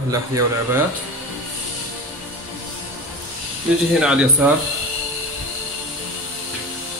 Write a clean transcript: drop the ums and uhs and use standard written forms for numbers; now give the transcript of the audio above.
الأحذية والعبايات. نيجي هنا على اليسار.